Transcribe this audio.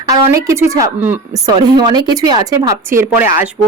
আর অনেক কিছুই অনেক কিছুই আছে, ভাবছি এরপরে আসবো।